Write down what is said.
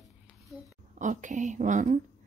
Okay, one.